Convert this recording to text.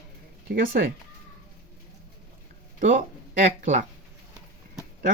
ঠিক আছে? তো 1 লাখ।